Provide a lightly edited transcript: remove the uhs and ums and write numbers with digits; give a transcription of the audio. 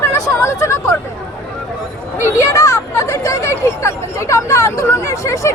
আপনারা সমালোচনা করবেন, মিডিয়ারা আপনাদের জায়গায় ঠিক থাকবেন, যেটা আমরা আন্দোলনের শেষে।